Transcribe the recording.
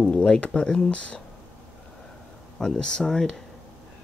Like buttons on the side.